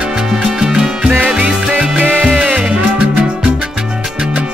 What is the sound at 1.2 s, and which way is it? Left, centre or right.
Music, right.